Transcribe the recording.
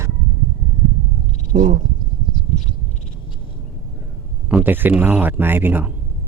โอ้ มันไปขึ้นมาหอดไม้พี่น้อง